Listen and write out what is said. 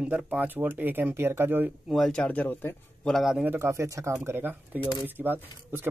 अंदर 5 volt 1 ampere का जो मोबाइल चार्जर होते हैं वो लगा देंगे तो काफ़ी अच्छा काम करेगा। तो ये हो गई इसकी बात। उसके